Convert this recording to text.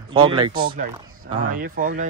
Fog lights. Fog lights, हाँ ये fog.